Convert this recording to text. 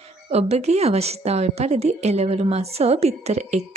ඔබගේ අවශ්‍යතාවය පරිදි එළවලු මස් හෝ බිත්තර එක්.